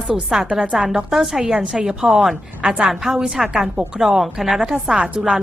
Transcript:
สู่ศาสตราจารย์ดรชัยยันชัยพร อาจารย์ภาควิชาการปกครอง คณะรัฐศาสตร์จุฬา